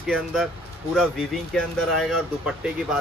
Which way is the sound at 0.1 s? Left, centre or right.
Centre.